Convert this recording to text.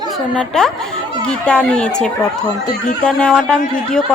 সোনাটা গীতা নিয়েছে প্রথম। তো গীতা নেওয়াটা আমি ভিডিও।